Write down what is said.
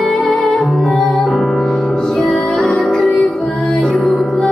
Я открываю.